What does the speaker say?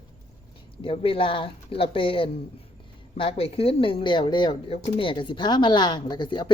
เดี๋ยวเวลาเราไปหมักไว้คืนหนึ่งแล้ว เดี๋ยวคุณแม่ก็สิพามาล้าง แล้วก็สิเอาไป